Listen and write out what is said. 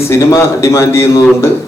Cinema demand ചെയ്യുന്നതുകൊണ്ട്.